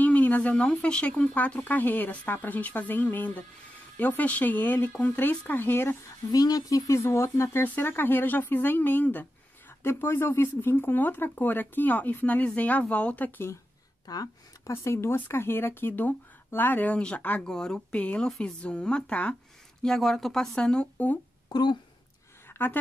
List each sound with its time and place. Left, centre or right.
0.0 s a sound: left
0.8 s speech: centre
6.3 s speech: left
7.6 s speech: left
14.0 s speech: left
14.7 s speech: left; by 17.4 s centre
17.4 s speech: centre
19.8 s speech: centre
21.5 s speech: left
22.5 s a sound: left